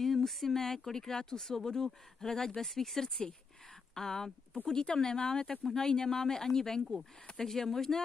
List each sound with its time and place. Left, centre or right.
0.0 s speech: centre